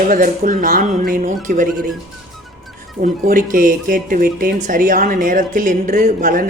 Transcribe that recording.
வருவதற்குள் நான் உன்னை நோக்கி வருகிறேன். உன் கோரிக்கையை கேட்டுவிட்டேன். சரியான நேரத்தில் இன்று பலன்.